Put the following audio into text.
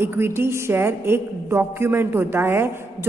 Equity share एक document होता है। जो।